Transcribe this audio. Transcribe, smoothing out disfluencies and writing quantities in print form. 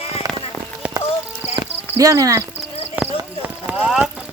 เดี๋ยวนี่นะ